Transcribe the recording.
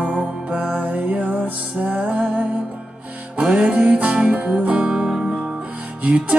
By your side, where did you go? You